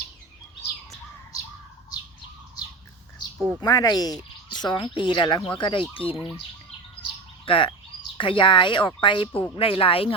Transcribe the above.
ปลูกมาได้2 ปีแล้วละหัวก็ได้กิน ก็ ขยายออกไปปลูกได้หลายเหงา